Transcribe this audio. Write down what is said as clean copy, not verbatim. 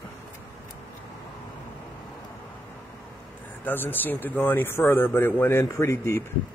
It doesn't seem to go any further, but it went in pretty deep.